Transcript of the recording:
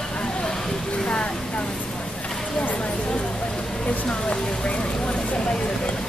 That makes more sense. Yeah. Like, it's not like you're rare.